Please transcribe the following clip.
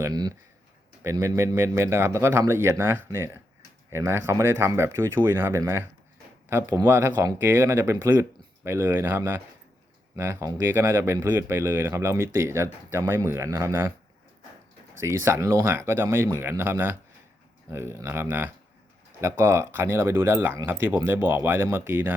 อน เป็นเม็ดเม็ดเม็ดเม็ดนะครับ แล้วก็ทำละเอียดนะเนี่ย เห็นไหมเขาไม่ได้ทำแบบชุยๆนะครับ เห็นไหม ถ้าผมว่าถ้าของเก๊ก็น่าจะเป็นพืชไปเลยนะครับนะ ของเก๊ก็น่าจะเป็นพืชไปเลยนะครับ แล้วมิติจะไม่เหมือนนะครับนะ สีสันโลหะก็จะไม่เหมือนนะครับนะ เออนะครับนะ แล้วก็คราวนี้เราไปดูด้านหลังครับ ที่ผมได้บอกไว้แล้วเมื่อกี้นะ